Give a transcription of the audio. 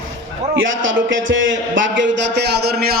या तालुक्याचे भाग्यविधाते आदरणीय.